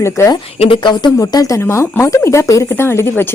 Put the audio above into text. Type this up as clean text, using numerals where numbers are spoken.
இந்த கௌதம் முட்டாள்தனமா மதுமிதா பேருக்கு தான் எழுதி வச்சு.